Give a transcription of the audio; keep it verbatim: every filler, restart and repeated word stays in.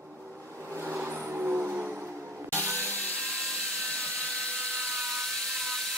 (no speech)